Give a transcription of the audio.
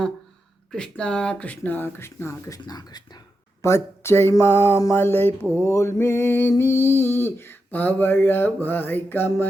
கிருஷ்ணா கிருஷ்ணா கிருஷ்ணா கிருஷ்ணா கிருஷ்ணா. பச்சை மாமலை போல் மேனி பவழவாய் கம.